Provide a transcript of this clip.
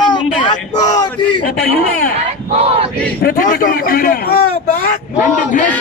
ಮುಂದೆ ಒಬ್ಬ ಯುವ ಪ್ರತಿಭಟನಾಕಾರ ಒಂದು ಘೋಷಣೆ.